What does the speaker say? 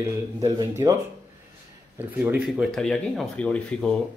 Del 22. El frigorífico estaría aquí, es un frigorífico